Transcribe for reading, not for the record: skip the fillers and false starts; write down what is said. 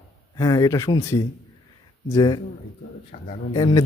হ্যাঁ, এটা শুনছি যে এই তো সাধারণ। এমনি।